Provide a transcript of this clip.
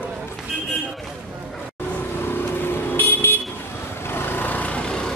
(no speech)